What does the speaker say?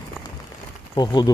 Походу.